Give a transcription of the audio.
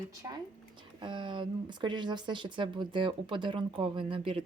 Чай. Ну, скоріш за все, що це буде у подарунковий набір.